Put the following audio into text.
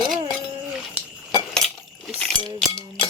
I-serve na.